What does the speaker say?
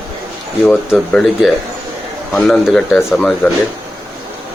ಇವತ್ತು ಬೆಳಿಗ್ಗೆ 11 ಗಂಟೆ ಸಮಯದಲ್ಲಿ.